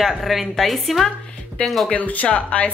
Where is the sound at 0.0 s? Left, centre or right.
Centre.